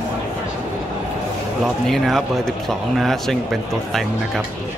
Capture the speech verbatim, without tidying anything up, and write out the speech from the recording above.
รอบนี้นะครับเบอร์ สิบสอง นะฮะซึ่งเป็นตัวเต็งนะครับ